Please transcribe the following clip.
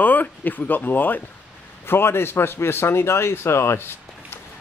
If we've got the light. Friday's supposed to be a sunny day, so I